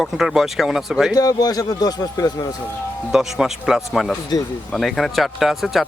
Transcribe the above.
বকনাটার বয়স কেমন আছে ভাই? এটা বয়স আপনার 10 মাস প্লাস মাইনাস হবে। 10 মাস প্লাস মাইনাস। জি। মানে এখানে চারটা আছে, চার।